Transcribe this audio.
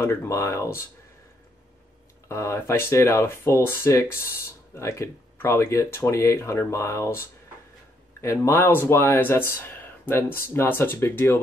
Miles. If I stayed out a full 6, I could probably get 2,800 miles. And miles wise, that's not such a big deal.